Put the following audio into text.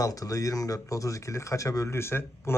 16'lı, 24'lü, 32'li kaça böldüyse buna.